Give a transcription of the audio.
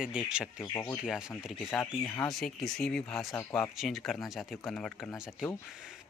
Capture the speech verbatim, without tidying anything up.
देख सकते हो बहुत ही आसान तरीके से आप यहाँ से किसी भी भाषा को आप चेंज करना चाहते हो, कन्वर्ट करना चाहते हो।